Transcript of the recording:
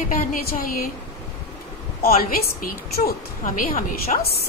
पहनने चाहिए। Always speak truth, हमें हमेशा।